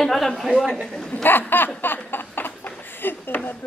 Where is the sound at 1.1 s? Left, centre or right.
Left.